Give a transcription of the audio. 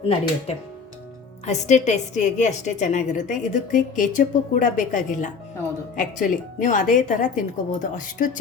ನಡೆಯುತ್ತೆ. ಅಷ್ಟೇ ಟೇಸ್ಟಿಯಾಗಿ, ಅಷ್ಟೇ ಚೆನ್ನಾಗಿರುತ್ತೆ. ಇದಕ್ಕೆ ಕೆಚಪ್ಪು ಕೂಡ ಬೇಕಾಗಿಲ್ಲ. ಆ್ಯಕ್ಚುಲಿ ನೀವು ಅದೇ ಥರ ತಿನ್ಕೋಬೋದು, ಅಷ್ಟು.